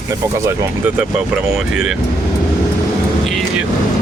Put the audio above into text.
Не показати вам ДТП в прямому ефірі. І.